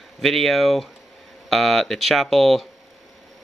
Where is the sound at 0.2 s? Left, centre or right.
Centre.